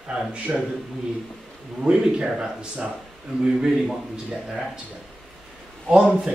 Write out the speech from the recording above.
show that we really care about this stuff and we really want them to get their act together. On things.